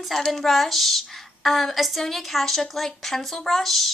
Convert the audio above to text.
7 brush, a Sonia Kashuk like pencil brush.